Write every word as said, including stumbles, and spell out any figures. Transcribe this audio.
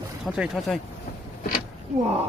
천천히, 천천히. 우와.